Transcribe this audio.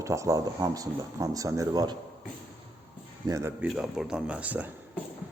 Otaqlarda hamısında kondisioner var. Yenə də bir daha buradan mən sizə.